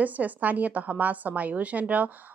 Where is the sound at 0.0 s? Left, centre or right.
Right.